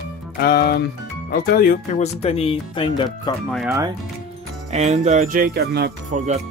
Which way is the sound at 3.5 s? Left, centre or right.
Centre.